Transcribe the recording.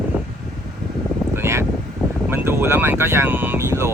ตัวเนี้ย มันดูแล้วมันก็ยังมีโหล